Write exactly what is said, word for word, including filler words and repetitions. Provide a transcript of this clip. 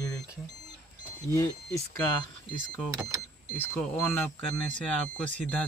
ये देखिए, ये इसका इसको इसको ऑन अप करने से आपको सीधा।